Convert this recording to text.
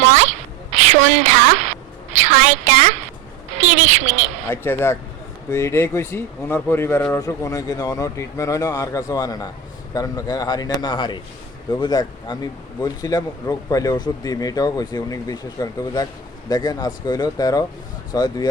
সন্ধ্যা 6টা 30 মিনিট। আচ্ছা যাক, তো এটাই কইছি, ওনার পরিবারের অসুখ, ওনার কিন্তু অন ট্রিটমেন্ট হয় না, আর কাছেও আনে না, কারণ হারি না না হারি। তবু যাক, আমি বলছিলাম রোগ পাইলে ওষুধ দিই, এটাও কইছি, উনি বিশ্বাস করেন। তবু যাক, দেখেন আজকে হইলো 13/6।